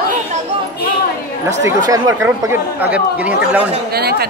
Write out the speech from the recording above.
Last week si Anwar karon pag yun, agad ginihan kadlawon. Ganang.